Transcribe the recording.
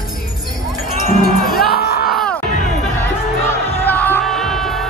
Ja!